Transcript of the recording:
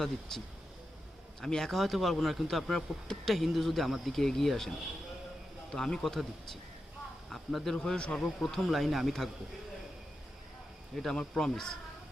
দিচ্ছি, আমি একা হয়তো পারবো না, কিন্তু আপনারা প্রত্যেকটা হিন্দু যদি আমার দিকে এগিয়ে আসেন, তো আমি কথা দিচ্ছি আপনাদের হয়ে সর্বপ্রথম লাইনে আমি থাকবো। এটা আমার প্রমিস।